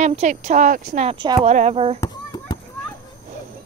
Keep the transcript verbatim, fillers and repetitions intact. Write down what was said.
TikTok, Snapchat, whatever.